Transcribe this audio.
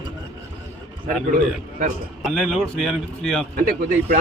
Sir, ఇప్పుడు sir ఆన్లైన్లో కూడా ఫ్రీ అని ఫ్రీ. అంటే కొద్దిగా ఇప్పుడు.